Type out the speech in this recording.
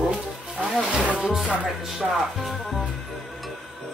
I have to go do something at the shop.